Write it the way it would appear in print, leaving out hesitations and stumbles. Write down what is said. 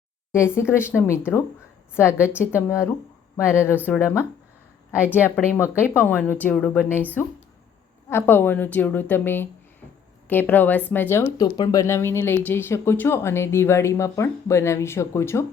જય શ્રી કૃષ્ણ મિત્રો, સ્વાગત છે તમારું મારા રસોડામાં. આજે આપણે મકાઈ પૌવાનો ચેવડો બનાવીશું. આ પૌવાનો ચેવડો તમે કે પ્રવાસમાં જાઓ તો પણ બનાવીને લઈ જઈ શકો છો અને દિવાળીમાં પણ બનાવી શકો છો.